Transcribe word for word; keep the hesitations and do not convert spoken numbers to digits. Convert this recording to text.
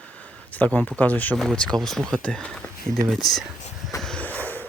Це так вам показую, щоб було цікаво слухати і дивитися.